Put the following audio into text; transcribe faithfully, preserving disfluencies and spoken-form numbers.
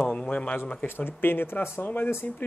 Não é mais uma questão de penetração, mas é simplesmente